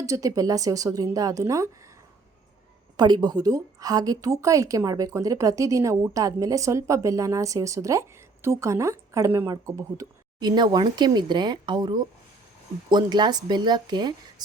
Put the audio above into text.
ಜೊತೆ ಬೆಲ್ಲ ಸೇವಿಸೋದ್ರಿಂದ ಅದನ್ನು ಪಡಿಬಹುದು. ಹಾಗೆ ತೂಕ ಇಳಿಕೆ ಮಾಡಬೇಕು ಅಂದರೆ ಪ್ರತಿದಿನ ಊಟ ಆದಮೇಲೆ ಸ್ವಲ್ಪ ಬೆಲ್ಲನ ಸೇವಿಸಿದ್ರೆ ತೂಕನ ಕಡಿಮೆ ಮಾಡ್ಕೋಬಹುದು. ಇನ್ನು ಒಣಕೆಮ್ಮಿದ್ರೆ ಅವರು ಒಂದು ಗ್ಲಾಸ್ ಬೆಲ್ಲಕ್ಕೆ.